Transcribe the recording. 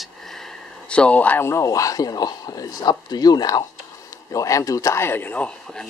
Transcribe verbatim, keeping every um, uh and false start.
So I don't know, you know, it's up to you now. You know, I'm too tired, you know, and.